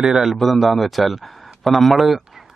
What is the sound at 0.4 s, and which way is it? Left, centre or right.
Speech, centre.